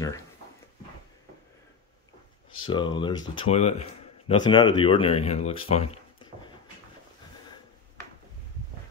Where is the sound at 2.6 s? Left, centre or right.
Centre.